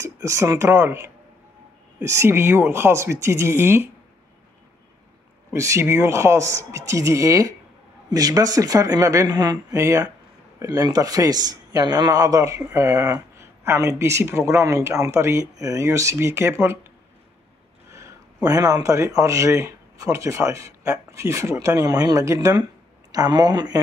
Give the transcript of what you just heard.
السنترال، ال CPU الخاص بال TDE وال CPU الخاص بال TDA. مش بس الفرق ما بينهم هي ال interface، يعني أنا أقدر اعمل PC programming عن طريق USB cable وهنا عن طريق RJ 45. لا، في فروق تانية مهمة جدا، اهمهم.